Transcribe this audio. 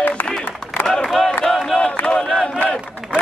Berxwedana Colemêrg.